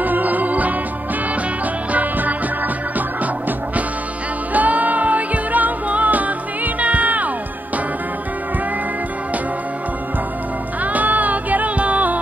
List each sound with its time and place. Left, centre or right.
0.0 s music: right
1.9 s music: right
4.6 s music: right
10.8 s music: right